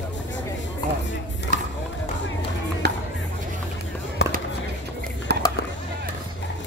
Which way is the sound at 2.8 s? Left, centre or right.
Right.